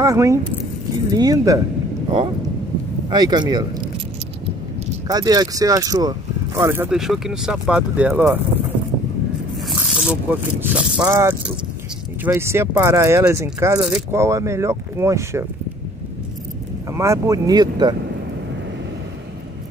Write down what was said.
Hein? Que linda! Ó. Aí, Camila. Cadê a que você achou? Olha, já deixou aqui no sapato dela, ó. Colocou aqui no sapato. A gente vai separar elas em casa, ver qual é a melhor concha. A mais bonita.